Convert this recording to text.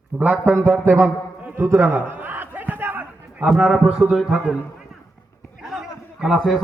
Black panther এবং তুতরাঙ্গা, আপনারা প্রস্তুত হয়ে থাকুন। খেলা শেষ।